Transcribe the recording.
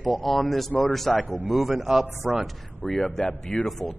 On this motorcycle, moving up front where you have that beautiful